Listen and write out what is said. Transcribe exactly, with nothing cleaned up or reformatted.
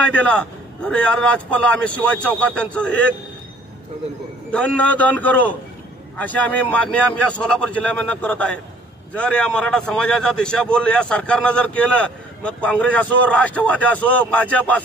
नाही दिला तर या राजपालला आम्ही शिवाजी चौकात त्यांचं एक धन धन करू, अशी आम्ही मागणी आम्ही या सोलापूर जिल्ह्यामध्ये करत आहे. जर या मराठा समाजाचा दिशाभूल या सरकारनं जर केलं, मग काँग्रेस असो, राष्ट्रवादी असो, भाजप असो.